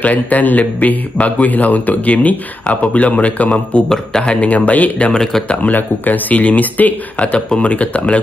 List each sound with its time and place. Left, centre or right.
0.0 s a man's voice: left
5.1 s speech: centre
5.5 s speech: left
7.2 s speech: left
7.7 s a man's voice: left